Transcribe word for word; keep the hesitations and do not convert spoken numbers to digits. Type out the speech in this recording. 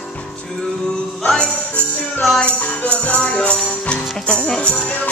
To light, to light the fire.